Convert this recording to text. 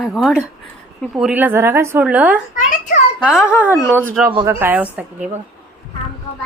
God, मी पोरीला जरा काय सोडलं. हा, नोज ड्रॉप बघा काय अवस्था केली बघा.